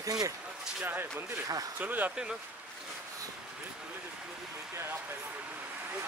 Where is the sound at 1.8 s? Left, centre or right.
Right.